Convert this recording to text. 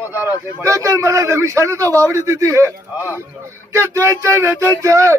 તે મને જમીશાને તો વાવડી દીધી હે કે તે છે વેચન છે.